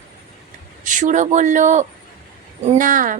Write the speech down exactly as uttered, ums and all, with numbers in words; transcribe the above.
সুরো বলল, না।